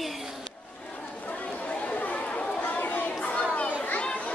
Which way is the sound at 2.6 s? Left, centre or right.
Left.